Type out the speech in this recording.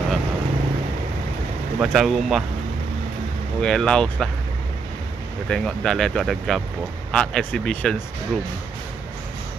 Macam rumah orang Laos lah. Kita tengok dalam tu ada gapo. Art exhibition room.